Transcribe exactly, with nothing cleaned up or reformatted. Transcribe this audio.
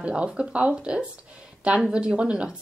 Aufgebraucht ist. Dann wird die Runde noch